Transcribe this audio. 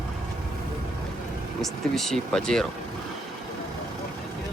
Mitsubishi Pajero.